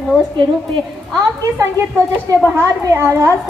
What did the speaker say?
Host के रूप में आपकी संगीत को जश्न बहार में आगाज।